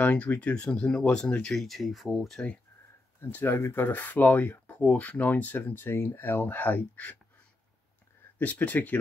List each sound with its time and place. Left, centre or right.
0.0 s speech: centre
3.2 s speech: left
8.4 s speech: left